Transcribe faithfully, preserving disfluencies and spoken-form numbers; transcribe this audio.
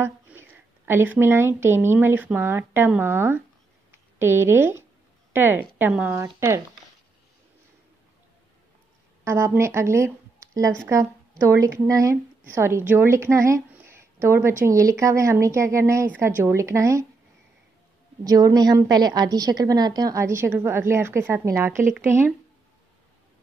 अलिफ मिलाएं, टे मीम अलिफ मा, टमा, टेरे टर, टमाटर। अब आपने अगले लफ्ज़ का तोड़ लिखना है, सॉरी जोड़ लिखना है। तोड़ बच्चों ये लिखा हुआ है, हमने क्या करना है, इसका जोड़ लिखना है। जोड़ में हम पहले आधी शक्ल बनाते हैं और आधी शक्ल को अगले हर्फ के साथ मिला के लिखते हैं।